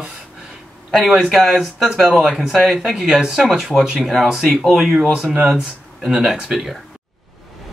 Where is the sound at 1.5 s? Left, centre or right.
Centre.